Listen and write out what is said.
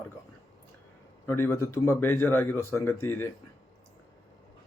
ಮಾರ್ಗ. ನೋಡಿ, ಇವತ್ತು ತುಂಬ ಬೇಜಾರಾಗಿರೋ ಸಂಗತಿ ಇದೆ.